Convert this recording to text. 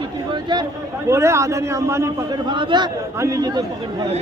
করেছে করে আদানি আম্বানি পকেট ভরাবে আর নিজেদের পকেট ভরাবে।